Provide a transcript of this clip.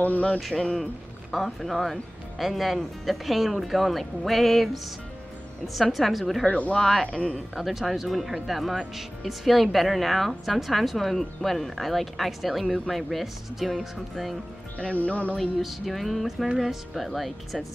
Motrin off and on, and then the pain would go in like waves, and sometimes it would hurt a lot, and other times it wouldn't hurt that much. It's feeling better now. Sometimes when I like accidentally move my wrist doing something that I'm normally used to doing with my wrist, but like since